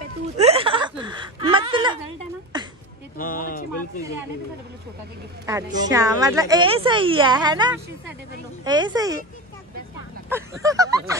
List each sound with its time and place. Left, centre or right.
0.4 s a sound: centre
3.2 s speech: left
5.9 s a woman's voice: centre
10.3 s a woman's voice: centre